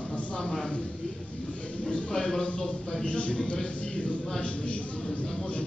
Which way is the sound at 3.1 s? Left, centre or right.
Left.